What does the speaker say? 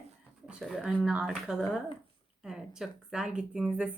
Şöyle önlü arkalı. Evet, çok güzel. Gittiğinizde